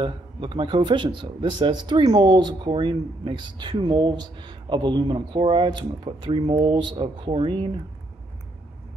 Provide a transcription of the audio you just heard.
Look at my coefficient. So this says 3 moles of chlorine makes 2 moles of aluminum chloride. So I'm going to put 3 moles of chlorine.